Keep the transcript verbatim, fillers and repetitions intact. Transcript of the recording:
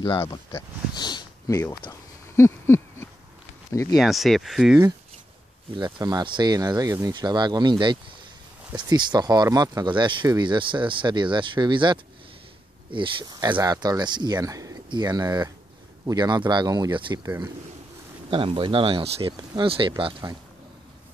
Lábad te. Mióta? Mondjuk ilyen szép fű, illetve már szén, ez egész nincs levágva, mindegy. Ez tiszta harmat, meg az esővíz összeszedi az esővizet, és ezáltal lesz ilyen, ilyen úgy a nadrágom, úgy a cipőm. De nem baj, de nagyon szép, nagyon szép látvány.